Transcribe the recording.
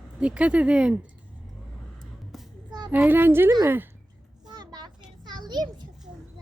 Dikkat edin. Eğlenceli mi? Ben seni sallayayım çok.